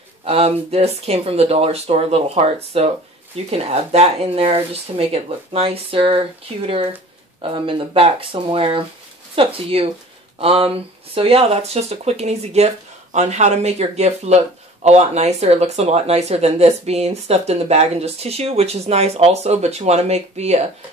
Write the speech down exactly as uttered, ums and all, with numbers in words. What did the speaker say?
Um, this came from the dollar store, little hearts, so you can add that in there just to make it look nicer, cuter, um, in the back somewhere. It's up to you. Um, so yeah, that's just a quick and easy gift on how to make your gift look a lot nicer. It looks a lot nicer than this being stuffed in the bag and just tissue, which is nice also, but you wanna make the, uh,